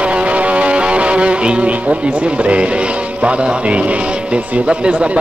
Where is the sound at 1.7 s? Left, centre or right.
Right.